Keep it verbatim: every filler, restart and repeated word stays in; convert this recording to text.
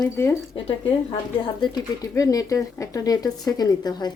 দিয়ে এটাকে হাত দিয়ে হাত দিয়ে টিপে টিপে নেটে একটা নেটে ছেঁকে নিতে হয়।